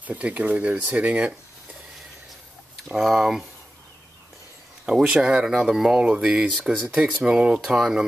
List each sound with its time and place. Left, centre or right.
0.0 s speech: right
3.0 s speech: centre
4.8 s speech: centre